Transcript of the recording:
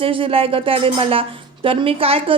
दिलाय ग त्याने मला, तर मी काय करू?